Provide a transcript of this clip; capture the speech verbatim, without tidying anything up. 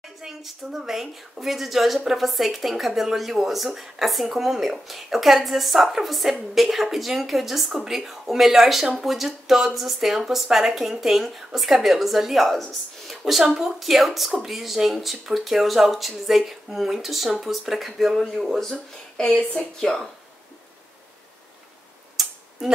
Oi gente, tudo bem? O vídeo de hoje é pra você que tem o cabelo oleoso, assim como o meu. Eu quero dizer só pra você bem rapidinho que eu descobri o melhor shampoo de todos os tempos para quem tem os cabelos oleosos. O shampoo que eu descobri, gente, porque eu já utilizei muitos shampoos para cabelo oleoso, é esse aqui, ó.